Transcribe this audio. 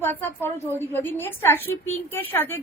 WhatsApp করো জলদি জলদি। নেক্সট আসি পিঙ্কের সাথে।